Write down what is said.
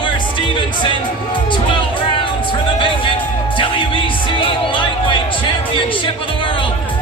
Stevenson, 12 rounds for the vacant WBC Lightweight Championship of the World.